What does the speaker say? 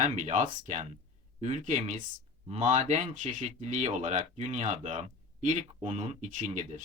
Bile azken, ülkemiz maden çeşitliliği olarak dünyada ilk 10'un içindedir.